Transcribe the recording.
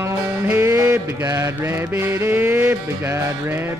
Hey, big-eyed rabbit, hey, big-eyed rabbit.